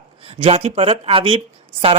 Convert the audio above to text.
જ્યાંથી પરત આવી સારા.